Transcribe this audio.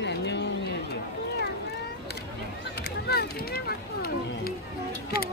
안녕 해야지.